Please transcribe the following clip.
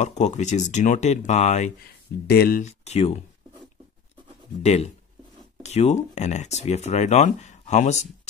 Quark, which is denoted by del Q, del Q and X. We have to write down how much.